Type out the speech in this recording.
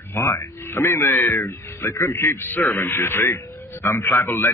Why? I mean, they couldn't keep servants, you see. Some tribal